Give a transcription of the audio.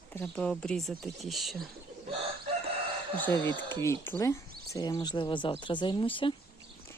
Треба обрізати ті, що вже відквітли. Це я, можливо, завтра займуся.